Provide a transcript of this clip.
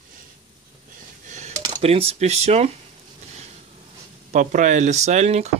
В принципе, все. Поправили сальник.